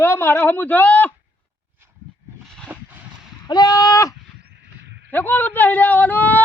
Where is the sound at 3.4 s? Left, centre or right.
Left.